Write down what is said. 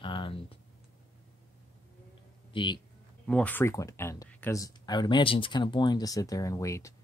on the more frequent end, because I would imagine it's kind of boring to sit there and wait.